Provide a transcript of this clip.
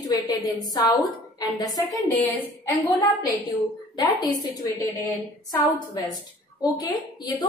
Situated in south and the second is Angola Plateau that is situated in southwest. Okay, ये दो